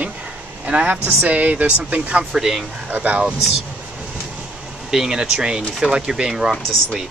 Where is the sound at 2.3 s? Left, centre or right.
Centre.